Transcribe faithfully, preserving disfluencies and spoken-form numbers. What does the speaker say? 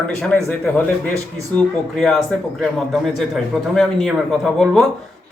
কন্ডিশনে যেতে হলে বেশ কিছু প্রক্রিয়া আছে, প্রক্রিয়ার মাধ্যমে যেতে হয়। প্রথমে আমি নিয়মের কথা বলবো।